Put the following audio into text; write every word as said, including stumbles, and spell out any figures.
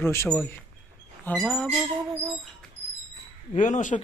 ರೋಷವಾಗಿ. ಅಬಾ ಅಬಾ ಅಬಾ ಅಬಾ. ಏನೋ.